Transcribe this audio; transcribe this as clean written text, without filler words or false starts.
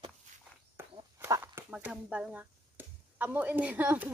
Pa, maghambal nga. Amo ini.